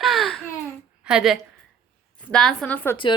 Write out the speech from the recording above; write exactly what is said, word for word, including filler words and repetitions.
He. Hadi. Ben sana satıyorum.